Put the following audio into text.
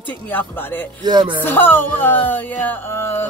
Ticked me off about that. Yeah, man. So, yeah.